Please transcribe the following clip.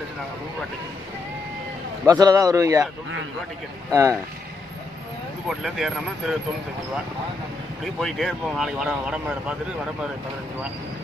நாங்கள் 100 ரூபா டிக்கெட். பஸ்ஸில் தான் வருவீங்க? 95 ரூபா டிக்கெட். ஆ. புதுக்கோட்டையிலேருந்து ஏறினோம்னா 95 ரூபா. அப்படியே போயிட்டே இருப்போம். நாளைக்கு வடமதுரை பார்த்துட்டு வடமதுரை 15 ரூபா.